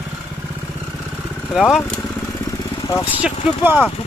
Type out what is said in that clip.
Là. Alors s'il pleut pas, vous